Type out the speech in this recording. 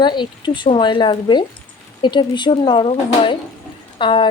একটু সময় লাগবে, এটা ভীষণ নরম হয়। আর।